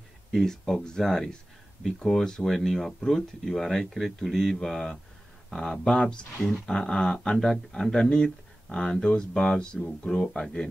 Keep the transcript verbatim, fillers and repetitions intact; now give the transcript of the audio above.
is oxalis, because when you uproot, you are likely to leave uh, uh, bulbs in uh, uh, under, underneath, and those bulbs will grow again.